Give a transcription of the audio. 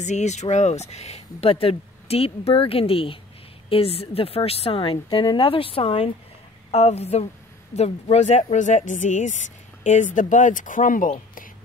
Diseased rose, but the deep burgundy is the first sign. Then another sign of the rosette disease is the buds crumble.